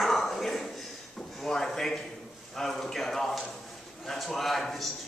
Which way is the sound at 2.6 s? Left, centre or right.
Centre.